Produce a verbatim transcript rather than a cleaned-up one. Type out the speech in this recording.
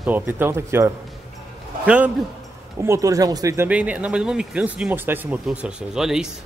Top. Então tá aqui, ó. Câmbio. O motor eu já mostrei também, né? Não, mas eu não me canso de mostrar esse motor, senhoras e senhores. Olha isso.